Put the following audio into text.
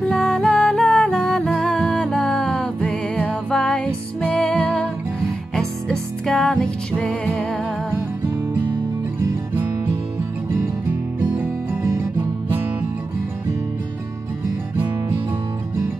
La la la la la la, wer weiß mehr? Es ist gar nicht schwer.